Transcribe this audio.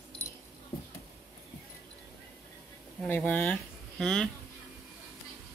อะไรวะฮะ